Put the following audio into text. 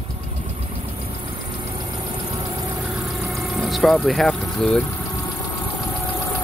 That's probably half the fluid.